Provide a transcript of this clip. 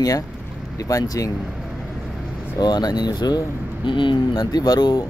Ya, dipancing. Oh, anaknya nyusu. Nanti baru.